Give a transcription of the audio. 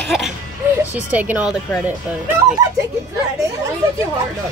She's taking all the credit, but No, I'm not taking credit. I said you hard.